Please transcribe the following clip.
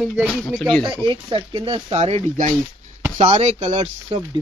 मिल जाएगी। इसमें क्या होता है, मतलब ये देखो, एक सेट के अंदर सारे डिजाइन, सारे कलर्स सब।